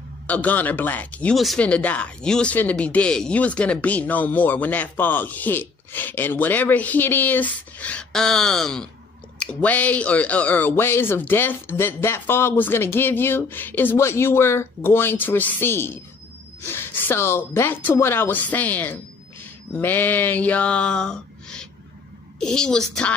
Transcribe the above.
A goner black. You was finna die. You was finna be dead. You was gonna be no more when that fog hit. And whatever hideous way or ways of death that that fog was gonna give you is what you were going to receive. So back to what I was saying, man, y'all, he was tired.